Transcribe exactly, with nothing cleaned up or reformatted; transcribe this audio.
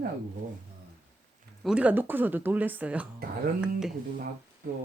하고 우리가 놓고서도 놀랬어요. 다른 그때. 고등학교.